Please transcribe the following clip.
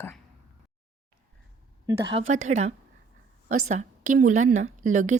का? 10वा धडा असा की मुलांना लगेच.